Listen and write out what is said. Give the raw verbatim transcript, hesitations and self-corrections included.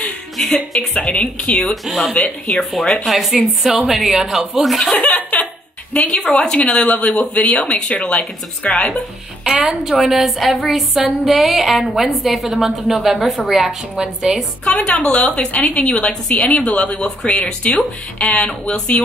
Exciting, cute, love it, here for it. I've seen so many unhelpful guys. Thank you for watching another Lovely Wolf video. Make sure to like and subscribe. And join us every Sunday and Wednesday for the month of November for Reaction Wednesdays. Comment down below if there's anything you would like to see any of the Lovely Wolf creators do, and we'll see you.